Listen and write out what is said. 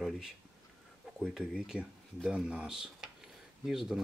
В кои-то веки до нас. Издано.